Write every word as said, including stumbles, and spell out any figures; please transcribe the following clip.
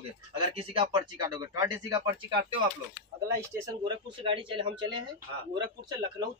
अगर किसी का पर्ची काटोगे, थर्ड एसी का पर्ची काटते हो आप लोग? अगला स्टेशन गोरखपुर से गाड़ी चले, हम चले हैं। हाँ। गोरखपुर से लखनऊ।